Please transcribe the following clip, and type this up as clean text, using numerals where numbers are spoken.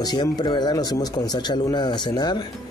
Siempre, ¿verdad? Nos fuimos con Sacha Luna a cenar.